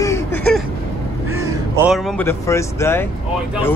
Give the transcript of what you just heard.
Oh, I remember the first day. Oh,